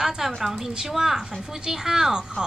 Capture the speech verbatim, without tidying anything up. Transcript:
ก็จะร้องเพลงชื่อว่าฝันฟูจี้ห้าวขอ